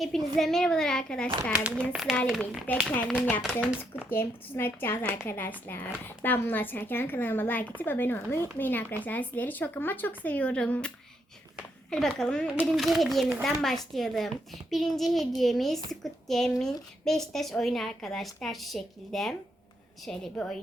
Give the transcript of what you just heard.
Hepinize merhabalar arkadaşlar. Bugün sizlerle birlikte kendim yaptığım Squid Game kutusunu açacağız arkadaşlar. Ben bunu açarken kanalıma like atıp abone olmayı unutmayın arkadaşlar. Sizleri çok ama çok seviyorum. Hadi bakalım, birinci hediyemizden başlayalım. Birinci hediyemiz Squid Game'in Beşiktaş oyunu arkadaşlar. Şu şekilde. Şöyle bir oyun.